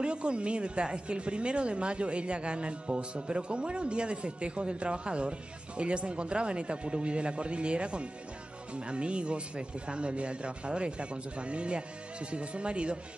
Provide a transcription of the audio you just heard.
Ocurrió con Mirta es que el 1 de mayo ella gana el pozo, pero como era un día de festejos del trabajador, ella se encontraba en Itacurubí de la Cordillera con amigos festejando el Día del Trabajador, está con su familia, sus hijos, su marido.